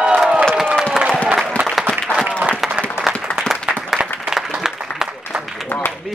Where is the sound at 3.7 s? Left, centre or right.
Right.